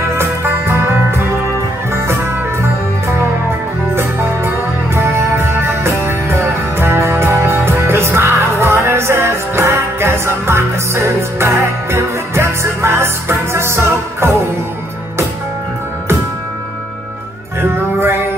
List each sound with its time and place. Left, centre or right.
0.2 s music: right
3.9 s music: right
17.6 s music: right